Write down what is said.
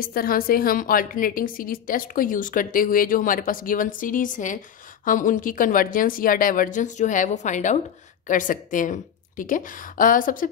इस तरह से हम alternating series test को यूज़ करते हुए जो हमारे पास गिवन सीरीज़ हैं हम उनकी कन्वर्जेंस या डाइवर्जेंस जो है वो फाइंड आउट कर सकते हैं। ठीक है, सबसे।